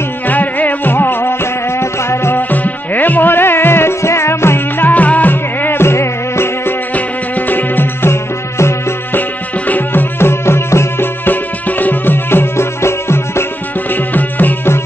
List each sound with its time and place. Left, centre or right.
0.3 s music: left
2.5 s music: left
4.8 s music: left
6.9 s music: left
9.7 s music: left
11.2 s music: left
13.9 s music: left